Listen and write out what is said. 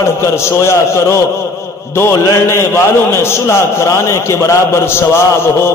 पढ़कर सोया करो, दो लड़ने वालों में सुलह कराने के बराबर सवाब हो।